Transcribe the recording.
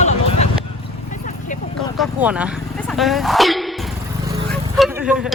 ก็กลัวนะเอ้ย